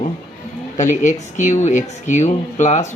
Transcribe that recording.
তাহলে x cube x cube plus.